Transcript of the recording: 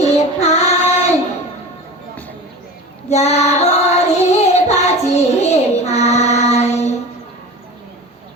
บหาย อย่าบ่ดีพาชีพหาย